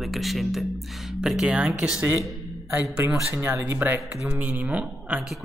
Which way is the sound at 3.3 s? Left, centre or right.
Right.